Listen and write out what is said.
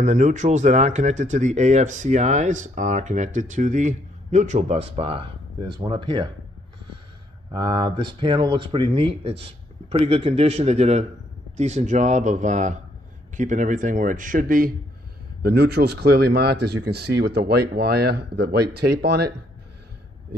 And the neutrals that aren't connected to the AFCIs are connected to the neutral bus bar. There's one up here. This panel looks pretty neat. It's pretty good condition. They did a decent job of keeping everything where it should be. The neutral's clearly marked, as you can see, with the white wire, the white tape on it.